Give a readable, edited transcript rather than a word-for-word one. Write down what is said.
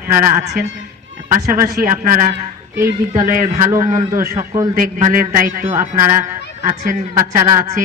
আপনারা আছেন, পাশাপাশি আপনারা এই বিদ্যালয়ের ভালো মন্দ সকল দেখভালের দায়িত্ব আপনারা আছেন, বাচ্চারা আছে।